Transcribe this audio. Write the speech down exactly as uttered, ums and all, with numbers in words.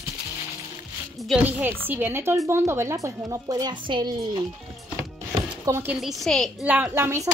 Yo dije, si viene todo el mundo, ¿verdad? Pues uno puede hacer, como quien dice, la, la mesa.